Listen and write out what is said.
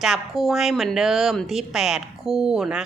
จับคู่ให้เหมือนเดิมที่ 8 คู่นะ